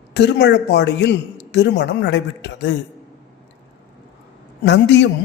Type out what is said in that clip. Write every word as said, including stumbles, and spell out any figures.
திருமழப்பாடியில் திருமணம் நடைபெற்றது. நந்தியும்.